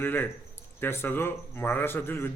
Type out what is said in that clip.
आहेत, त्या सर्व महाराष्ट्रातील.